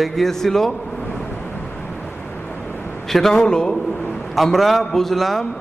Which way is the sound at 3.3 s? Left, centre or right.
Centre.